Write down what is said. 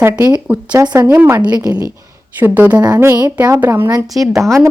साठी उच्चासने मांडली गेली. शुद्धोधनाने त्या ब्राह्मणांची दान.